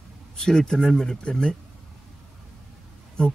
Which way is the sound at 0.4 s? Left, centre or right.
Centre.